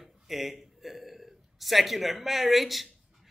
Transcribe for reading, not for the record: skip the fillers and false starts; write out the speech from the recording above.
a secular marriage.